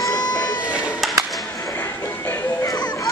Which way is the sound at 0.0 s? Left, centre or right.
Left.